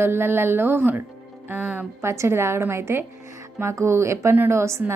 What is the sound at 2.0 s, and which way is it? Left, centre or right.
A woman's voice, right.